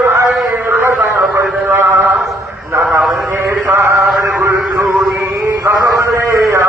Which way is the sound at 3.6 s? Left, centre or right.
Right.